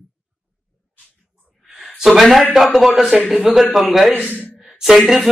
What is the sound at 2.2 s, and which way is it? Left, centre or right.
A man's voice, centre.